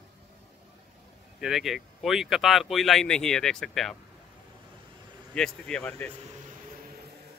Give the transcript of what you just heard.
ये देखिए, कोई कतार, कोई लाइन नहीं है, देख सकते हैं आप। ये स्थिति है हमारे देश की।